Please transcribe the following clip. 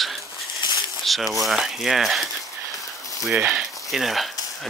So yeah, we're in a